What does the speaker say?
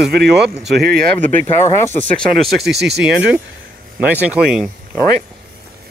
This video up. So here you have the big powerhouse, the 660cc engine, nice and clean. All right.